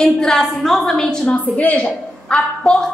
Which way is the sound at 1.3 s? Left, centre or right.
Left.